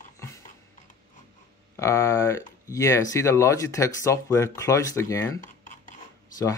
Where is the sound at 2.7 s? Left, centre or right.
Centre.